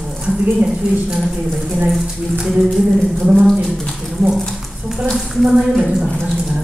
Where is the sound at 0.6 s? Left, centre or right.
Centre.